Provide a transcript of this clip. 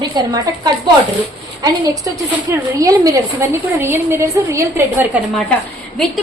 అనమాట, cut border. And next వచ్చేసరికి real mirrors. ఇవన్నీ కూడా real mirrors, real thread work అనమాట విత్.